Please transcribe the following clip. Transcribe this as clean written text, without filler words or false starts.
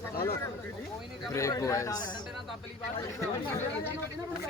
Brave boys.